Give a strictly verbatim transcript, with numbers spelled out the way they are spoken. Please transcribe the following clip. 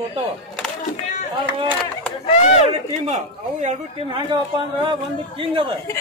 ಹೋಗ್ತಾವ. ಆದ್ರ ಎರಡು ಟೀಮ್, ಅವು ಎರಡು ಟೀಮ್ ಹೆಂಗವಪ್ಪ ಅಂದ್ರ ಒಂದು ಕಿಂಗ್ ಅದ.